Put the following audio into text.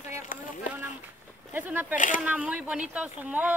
Ayer conmigo, pero es una persona muy bonito su modo.